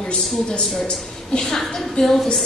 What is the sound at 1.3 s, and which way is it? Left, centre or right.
Speech, centre.